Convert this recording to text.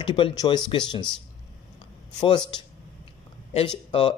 Multiple choice questions. First,